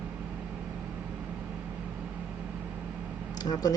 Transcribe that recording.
นะครับตอนนี้